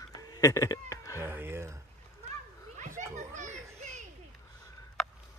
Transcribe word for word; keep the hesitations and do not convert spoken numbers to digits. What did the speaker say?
Yeah, yeah. Let's go under.